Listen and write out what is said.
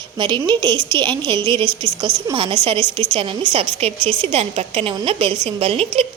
మరిన్ని tasty and healthy recipes కోసం మానస recipes ఛానల్ని సబ్స్క్రైబ్ చేసి దాని పక్కనే ఉన్న బెల్ సింబల్ని క్లిక్.